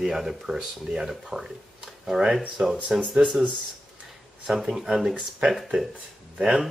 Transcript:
The other person, the other party. All right, so since this is something unexpected, then